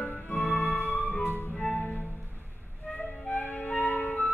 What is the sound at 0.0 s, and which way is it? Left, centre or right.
Music, left.